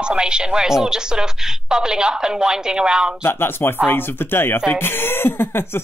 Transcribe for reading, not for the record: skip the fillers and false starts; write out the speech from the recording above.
Formation, where it's all just sort of bubbling up and winding around. That's my phrase of the day, I think.